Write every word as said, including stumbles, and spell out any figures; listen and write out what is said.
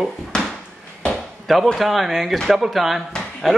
Double time, Angus, double time.